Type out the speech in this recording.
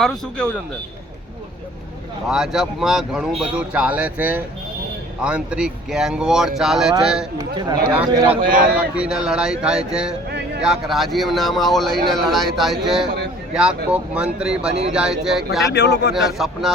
તમારું શું કેવું છે અંદર? ભાજપમાં ઘણું બધું ચાલે છે. આંતરિક ગેંગવોર ચાલે છે, ક્યાંક પત્રો લખીને લડાઈ થાય છે, ક્યાંક રાજીનામાઓ લઈને લડાઈ થાય છે, ક્યાંક કોક મંત્રી બની જાય છે, ક્યાંક કોકના સપના.